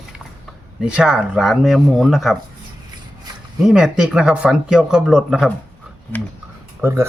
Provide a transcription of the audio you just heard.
นิชาหลานแม่หมูนนะครับ มีแม่ติ๊กนะครับ ฝันเกี่ยวกับรถนะครับ เพิ่นก็